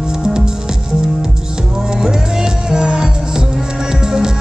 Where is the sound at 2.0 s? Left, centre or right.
Centre.